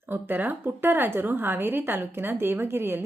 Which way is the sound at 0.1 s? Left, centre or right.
Right.